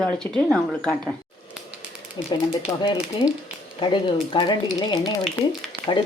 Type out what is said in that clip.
தாளிச்சிட்டு நான் உங்களுக்கு காட்டுறேன். இப்போ நம்ம தொகையலுக்கு கடுகு கரண்டியில் எண்ணெயை விட்டு கடுகு.